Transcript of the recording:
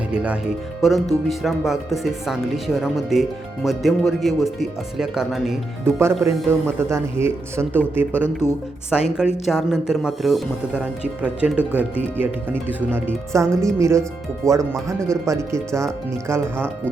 राहिलेला आहे. परंतु विश्रामबाग तसेच सांगली शहरामध्ये मध्यमवर्गीय वस्ती असल्याकारणाने दुपारपर्यंत मतदान हे संत होते, परंतु सायंकाळी 4 नंतर मात्र मतदारांची प्रचंड गर्दी या ठिकाणी दिसून आली. सांगली मिरज कुपवाड महानगरपालिकेचा निकाल हा.